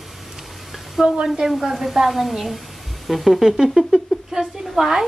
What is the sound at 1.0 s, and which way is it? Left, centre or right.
A woman's voice, centre.